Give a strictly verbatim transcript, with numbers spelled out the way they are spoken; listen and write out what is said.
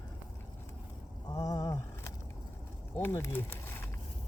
아, 오늘이.